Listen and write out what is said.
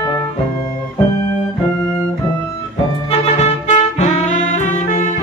(no speech)